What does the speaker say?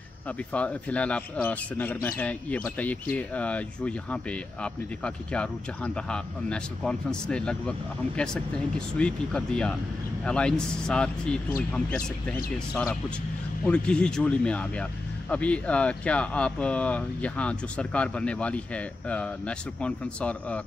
अभी फ़िलहाल आप श्रीनगर में हैं, ये बताइए कि जो यहाँ पे आपने देखा कि क्या रुझान रहा, नेशनल कॉन्फ्रेंस ने लगभग हम कह सकते हैं कि स्वीप ही कर दिया, अलायंस साथ ही, तो हम कह सकते हैं कि सारा कुछ उनकी ही झोली में आ गया। अभी क्या आप यहाँ जो सरकार बनने वाली है नेशनल कॉन्फ्रेंस और